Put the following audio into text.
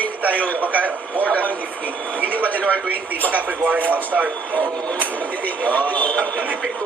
Tayo, baka more than, hindi pa January 20, baka February mag-start. Ang epekto.